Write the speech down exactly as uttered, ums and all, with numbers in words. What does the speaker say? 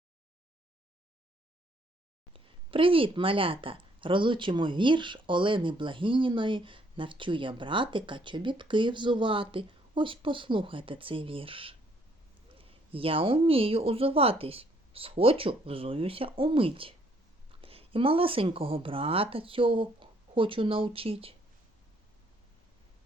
Привіт, малята! Розучимо вірш Олени Благініної «Навчу я братика чобітки взувати». Ось послухайте цей вірш. Я умію узуватись, схочу, взуюся умить. І малесенького брата цього хочу научить.